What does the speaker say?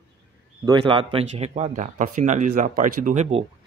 Dois lados para a gente requadrar, para finalizar a parte do reboco.